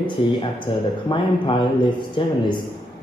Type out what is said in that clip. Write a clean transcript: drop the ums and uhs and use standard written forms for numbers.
After the Khmer Empire left Japanese.